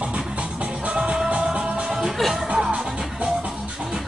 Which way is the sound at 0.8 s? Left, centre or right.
Right.